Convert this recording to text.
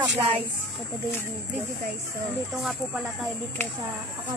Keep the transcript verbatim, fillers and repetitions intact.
Guys, So today video. Video guys, so Nandito nga po pala tayo dito sa.